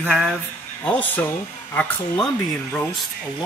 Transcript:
Have also our Colombian roast along.